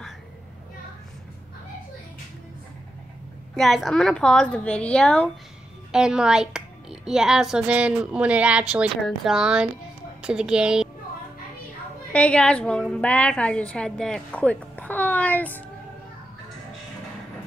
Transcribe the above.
Guys, I'm gonna pause the video and like, yeah, so then when it actually turns on to the game. Hey guys, welcome back. I just had that quick pause.